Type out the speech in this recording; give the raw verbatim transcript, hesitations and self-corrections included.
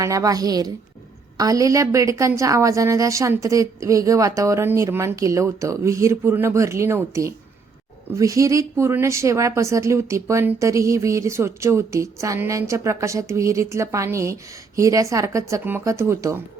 पाण्याबाहेर आलेल्या बेडकांच्या आवाजानं त्या शांततेत वेगळं वातावरण निर्माण केलं होतं. विहीर पूर्ण भरली नव्हती. विहिरीत पूर्ण शेवाळ पसरली होती, पण तरीही विहीर स्वच्छ होती. चांदण्याच्या प्रकाशात विहिरीतलं पाणी हिऱ्यासारखं चकमकत होतं.